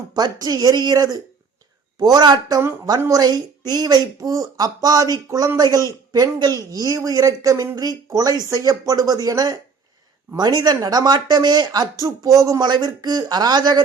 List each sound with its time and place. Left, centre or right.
0.1 s speech: right
4.3 s speech: right